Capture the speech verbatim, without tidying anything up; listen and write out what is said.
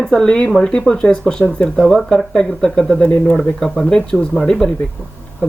ಅಲ್ಲಿ multiple choice questions ಇರ್ತಾವ. Correct ಆಗಿರ್ತಕ್ಕಂಥದ್ದನ್ನ ಏನು ನೋಡ್ಬೇಕಪ್ಪ ಅಂದ್ರೆ ಚೂಸ್ ಮಾಡಿ ಬರಿಬೇಕು.